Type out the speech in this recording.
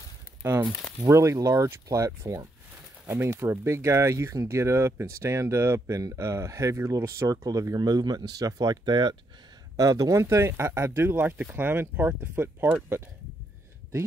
Really large platform. I mean, for a big guy, you can get up and stand up and have your little circle of your movement and stuff like that. The one thing, I do like the climbing part, the foot part, but these